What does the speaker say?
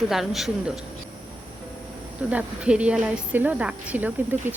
দারুণ সুন্দর। তো দেখো ফেরিওয়ালা এসেছিলো, ডাকছিল, কিন্তু কিছু।